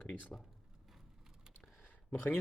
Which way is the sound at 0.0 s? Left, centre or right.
Left.